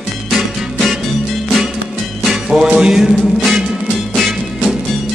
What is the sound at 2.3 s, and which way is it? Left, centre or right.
Music, centre.